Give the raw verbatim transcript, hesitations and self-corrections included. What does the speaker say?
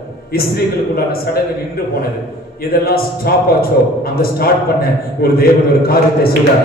ஸ்திரீகளுக்குண்டான சடங்கு நின்று போனது. இதெல்லாம் ஸ்டாப் ஆச்சோ, அங்க ஸ்டார்ட் பண்ண ஒரு தேவன் ஒரு காரியத்தை செய்தார்.